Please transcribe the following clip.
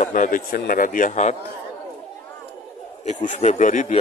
আপনারা দেখছেন মেরাদিয়া হাট, 21 ফেব্রুয়ারি।